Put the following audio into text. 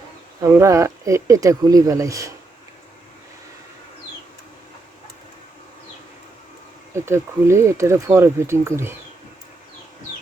আমরা এটা খুলি ফেলাই, এটা খুলি, এটারে পরে ফিটিং করি।